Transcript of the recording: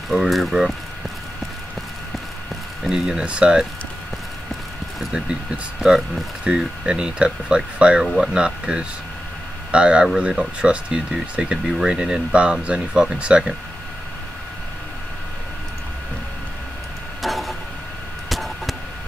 Over here, bro. I need to get inside. Because it's starting to do any type of like fire or whatnot, because I really don't trust these dudes. They could be raining in bombs any fucking second.